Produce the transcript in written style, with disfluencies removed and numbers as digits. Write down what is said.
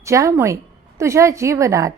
ज्यामुळे तुझ्या जीवनात.